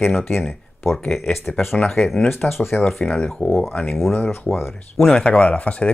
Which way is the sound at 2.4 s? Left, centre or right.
Centre.